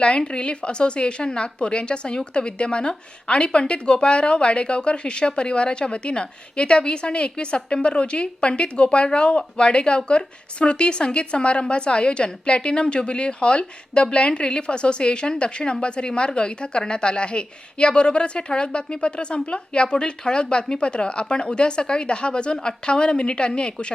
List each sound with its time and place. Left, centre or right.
0.0 s a woman's voice: left